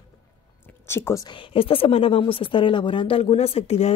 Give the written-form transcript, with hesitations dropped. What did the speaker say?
Chicos, esta semana vamos a estar elaborando algunas actividades.